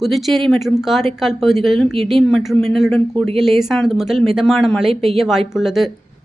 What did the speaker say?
புதுச்சேரி மற்றும் காரைக்கால் பகுதிகளிலும் இடி மற்றும் மின்னலுடன் கூடிய லேசானது முதல் மிதமான மழை பெய்ய வாய்ப்புள்ளது.